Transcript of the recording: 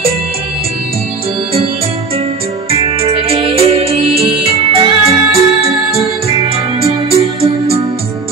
Take my hand.